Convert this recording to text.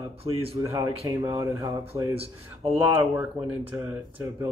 Pleased with how it came out and how it plays. A lot of work went into building.